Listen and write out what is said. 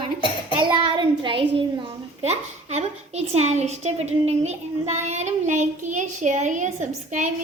എല്ലാവരും ട്രൈ ചെയ്ത് നോക്കുക. അപ്പോൾ ഈ ചാനൽ ഇഷ്ടപ്പെട്ടിട്ടുണ്ടെങ്കിൽ എന്തായാലും ലൈക്ക് ചെയ്യുക, ഷെയർ ചെയ്യുക, സബ്സ്ക്രൈബ്.